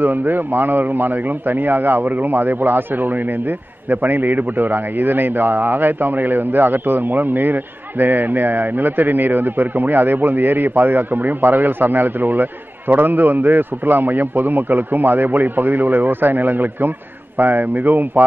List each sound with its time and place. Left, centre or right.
0.0 s a man's voice: right